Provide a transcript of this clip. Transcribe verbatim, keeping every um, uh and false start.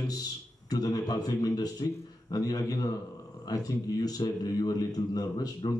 To the Nepal film industry. अनि अघि न I think you said you were little nervous. Don't.